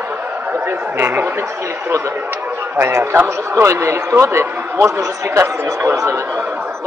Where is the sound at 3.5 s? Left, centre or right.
Right.